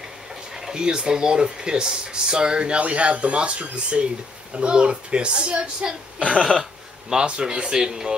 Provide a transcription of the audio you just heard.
He is the Lord of Piss. So now we have the Master of the Seed and the Lord of Piss. I just had a Master of the Seed and Lord.